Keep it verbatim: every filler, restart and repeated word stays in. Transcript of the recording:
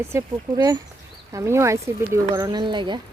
পুকুরে আমিও আইছি ভিডিও করানোর লাগে।